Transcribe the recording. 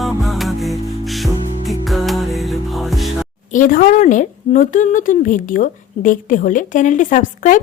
আমাদের সত্যিকারের ভরসা। এ ধরনের নতুন নতুন ভিডিও দেখতে হলে চ্যানেলটি সাবস্ক্রাইব।